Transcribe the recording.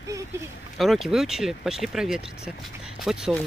Уроки выучили, пошли проветриться. Хоть солнце.